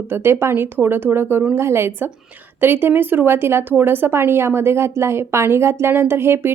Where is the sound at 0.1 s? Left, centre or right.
Right.